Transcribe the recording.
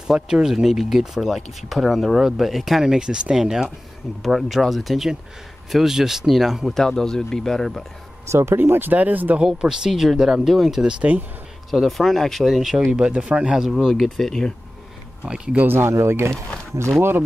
Reflectors, it may be good for like if you put it on the road, but it kind of makes it stand out. It draws attention. If it was just, you know, without those, it would be better. But so pretty much that is the whole procedure that I'm doing to this thing. So the front, actually I didn't show you, but the front has a really good fit here. Like it goes on really good. There's a little